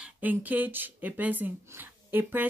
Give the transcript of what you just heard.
Engage a person.